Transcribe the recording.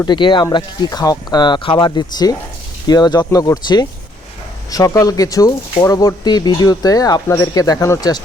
গরুটিকে আমরা কী কী খাবার দিচ্ছি, কীভাবে যত্ন করছি, সকল কিছু পরবর্তী ভিডিওতে আপনাদেরকে দেখানোর চেষ্টা।